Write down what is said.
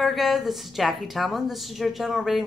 Virgo, this is Jackie Tomlin. This is your general reading.